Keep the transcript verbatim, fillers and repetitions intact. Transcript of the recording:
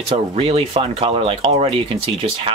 It's a really fun color. Like already you can see just how